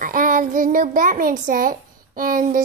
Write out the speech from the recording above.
I have the new Batman set and the